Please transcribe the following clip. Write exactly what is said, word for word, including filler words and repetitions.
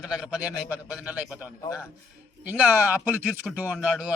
దగ్గర పదిహేను అయిపోతుంది, పది నెలలు అయిపోతా ఉంది కదా. ఇంకా అప్పులు తీర్చుకుంటూ ఉన్నాడు.